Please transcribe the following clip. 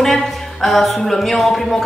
Sul mio primo